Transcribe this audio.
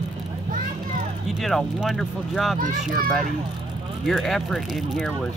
You did a wonderful job this year, buddy. Your effort in here was